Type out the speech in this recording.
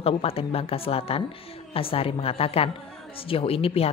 Kabupaten Bangka Selatan, Asari mengatakan, sejauh ini pihak